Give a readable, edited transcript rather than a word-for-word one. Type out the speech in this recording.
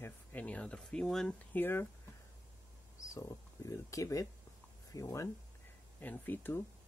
Have any other V1 here, so we will keep it V1 and V2.